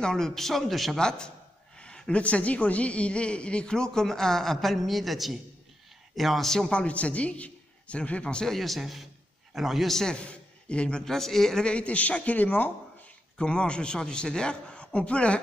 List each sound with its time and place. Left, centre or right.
0.0 s speech: centre
0.9 s a man's voice: centre
6.7 s a man's voice: left
8.5 s speech: centre
10.1 s a man's voice: left
11.1 s a man's voice: centre
11.6 s speech: left
13.4 s speech: centre